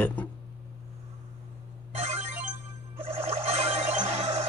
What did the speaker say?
It.